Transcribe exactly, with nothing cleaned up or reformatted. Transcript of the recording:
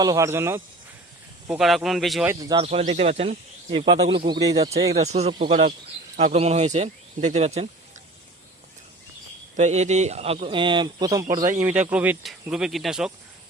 হওয়ার জন্য পোকার আক্রমণ বেশি হয়, যার ফলে দেখতে পাচ্ছেন এই পাতাগুলো কুকড়িয়ে যাচ্ছে। এটা শোষক পোকার আক্রমণ হয়েছে, দেখতে পাচ্ছেন। তো এটি প্রথম পর্যায়ে ইমিডাক্লোপ্রিড গ্রুপের কীটনাশক।